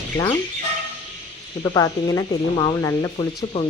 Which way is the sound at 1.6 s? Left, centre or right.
Centre.